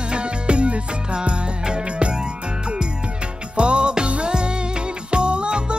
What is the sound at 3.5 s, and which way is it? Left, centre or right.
Music, right.